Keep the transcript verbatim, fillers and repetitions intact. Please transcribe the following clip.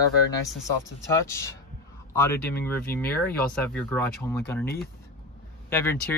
Are very nice and soft to touch. Auto dimming rearview mirror. You also have your garage home link underneath. You have your interior.